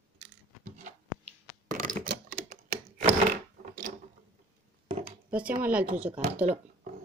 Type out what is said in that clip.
Passiamo all'altro giocattolo.